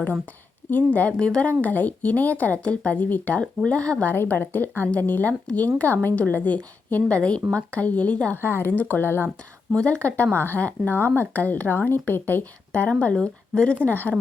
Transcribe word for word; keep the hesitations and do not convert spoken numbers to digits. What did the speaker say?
இந்த விவரங்களை இணையதளத்தில் பதிவிட்டால் உலக வரைபடத்தில் அந்த நிலம் எங்கு அமைந்துள்ளது என்பதை மக்கள் எளிதாக அறிந்து கொள்ளலாம். முதல்கட்டமாக நாமக்கல், ராணிப்பேட்டை, பெரம்பலூர், விருதுநகர்.